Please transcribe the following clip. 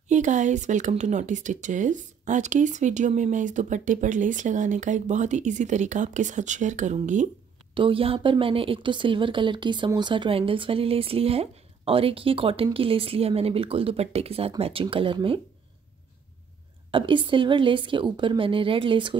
Hey guys, welcome to Naughty Stitches. आज के इस वीडियो में मैं इस दुपट्टे पर लेस लगाने का एक बहुत ही इजी तरीका आपके साथ शेयर करूंगी। तो यहाँ पर मैंने एक तो सिल्वर कलर की समोसा ट्रायंगल्स वाली लेस ली है और एक ये कॉटन की लेस ली है मैंने, बिल्कुल दुपट्टे के साथ मैचिंग कलर में। अब इस सिल्वर लेस के ऊपर मैंने रेड लेस को